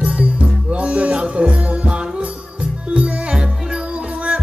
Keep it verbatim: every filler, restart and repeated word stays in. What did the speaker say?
ล้อมด้วยดาวตลกโรงพยาบาล แม่ครัว